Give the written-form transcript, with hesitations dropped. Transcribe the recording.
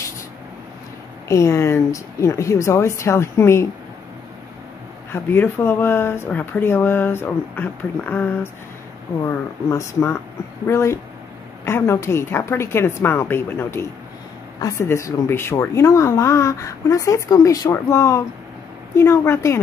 And, you know, he was always telling me how beautiful I was, or how pretty I was, or how pretty my eyes, or my smile. Really? I have no teeth. How pretty can a smile be with no teeth? I said this was going to be short. You know, I lie. When I say it's going to be a short vlog, you know, right then.